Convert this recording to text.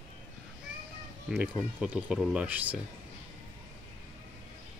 দেখুন কত করলা আসছে।